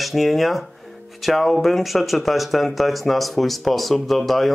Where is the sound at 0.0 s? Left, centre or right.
Centre.